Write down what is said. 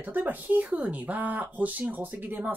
例えば皮膚には発疹発赤出ま